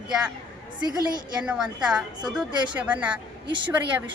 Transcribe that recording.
ಸಿಗಲಿ ಎನ್ನುವಂಥ ಸದುದ್ದೇಶವನ್ನು ಈಶ್ವರೀಯ.